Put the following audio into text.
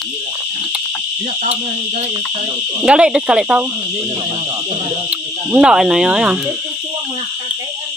Galik deh sekali tau. Enda ina ya.